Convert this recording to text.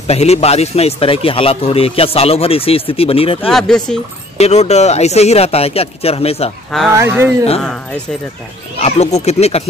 पहली बारिश में इस तरह की हालात हो रही है, क्या सालों भर ऐसी स्थिति बनी रहती है? बेसी। ये रोड ऐसे ही रहता है क्या, कीचड़ हमेशा? हाँ, ऐसे ही रहता है। आप लोग को कितनी कठिनाई?